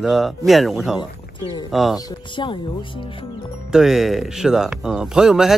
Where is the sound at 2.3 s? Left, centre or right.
Centre.